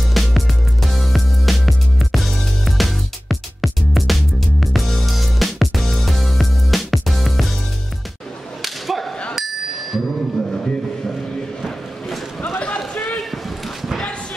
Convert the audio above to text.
Runda pierwsza. Dawaj Marcin! Pierwszy!